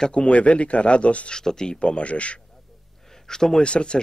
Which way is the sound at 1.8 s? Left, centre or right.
Left.